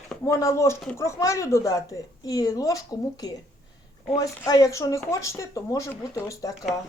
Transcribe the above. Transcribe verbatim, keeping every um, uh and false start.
Можна ложку крохмалю додати і ложку муки. Ось, а якщо не хочете, то може бути ось така.